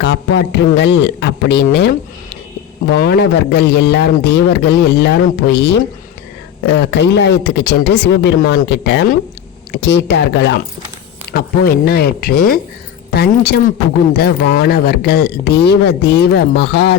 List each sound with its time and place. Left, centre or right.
0.0 s speech: left